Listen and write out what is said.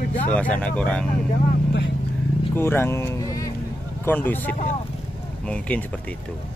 Suasana kurang kondusif ya. Mungkin seperti itu.